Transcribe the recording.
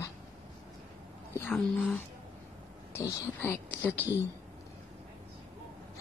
ยังนะ Texture Pack skin.